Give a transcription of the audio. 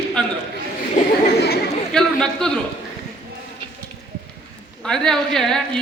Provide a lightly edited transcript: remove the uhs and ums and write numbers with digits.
ಅಂದ್ರು. ಕೆಲವ್ರು ನಕ್ಕಿದ್ರು. ಆದ್ರೆ ಅವ್ರಿಗೆ ಈ